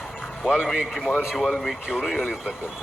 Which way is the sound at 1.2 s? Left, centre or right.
Centre.